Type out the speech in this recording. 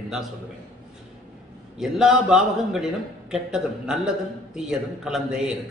தான் சொல்லுவேன். எல்லா பாவகங்களிலும் கெட்டதும் நல்லதும் தீயதும் கலந்தே இருக்கு.